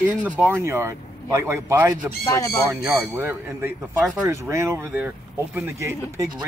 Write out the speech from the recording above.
In the barnyard, like by the barnyard, whatever. And the firefighters ran over there, opened the gate, the pig ran.